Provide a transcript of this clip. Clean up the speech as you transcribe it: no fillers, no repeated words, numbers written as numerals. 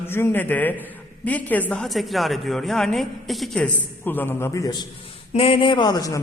Cümlede bir kez daha tekrar ediyor. Yani iki kez kullanılabilir. NN bağlacına.